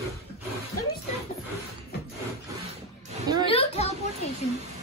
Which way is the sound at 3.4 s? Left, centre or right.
Centre.